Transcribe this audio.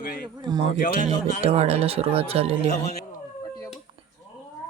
मग इथे नैवेद्य वाढायला सुरुवात झालेली आहे.